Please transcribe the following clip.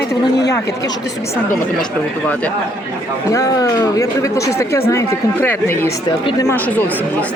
Воно ніяке, таке, що ти собі сам вдома ти можеш приготувати. Я привикла щось таке, знаєте, конкретне їсти, а тут нема що зовсім їсти.